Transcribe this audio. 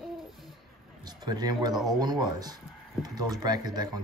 Just put it in where the old one was and put those brackets back on.